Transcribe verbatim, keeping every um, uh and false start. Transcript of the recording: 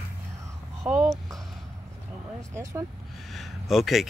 Hulk. And where's this one? Okay.